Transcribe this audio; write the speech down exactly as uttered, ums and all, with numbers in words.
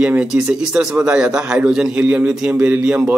ये चीज है, इस तरह से बताया जाता है। Hydrogen, helium, lithium, beryllium.